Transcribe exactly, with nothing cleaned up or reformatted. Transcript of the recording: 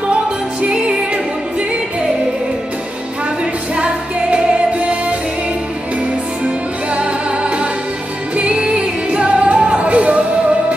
모든 질문들에 답을 찾게 되는 그 순간 믿어요.